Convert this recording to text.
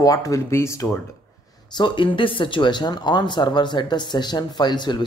What will be stored? So in this situation, on server side, the session files will be